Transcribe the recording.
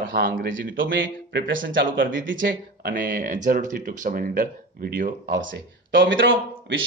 હા, અંગ્રેજીની તો મેં પ્રિપરેશન ચાલુ કરી દીધી છે અને જરૂરથી ટૂંક સમયની અંદર વિડીયો આવશે. તો મિત્રો, વિશ.